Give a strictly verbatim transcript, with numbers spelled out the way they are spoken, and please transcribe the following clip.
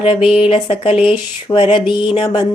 Kharavela Sakaleshwara Deenabandhu.